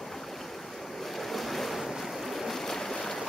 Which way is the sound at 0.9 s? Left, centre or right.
Centre.